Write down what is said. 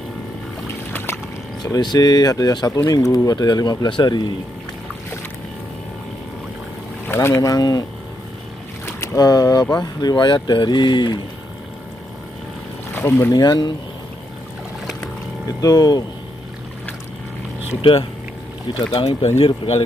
Selisih ada yang 1 minggu, ada yang 15 hari. Karena memang riwayat dari pembenihan itu sudah didatangi banjir berkali.